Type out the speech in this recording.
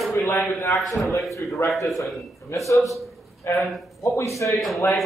Between language and action are linked through directives and permissives. And what we say in language.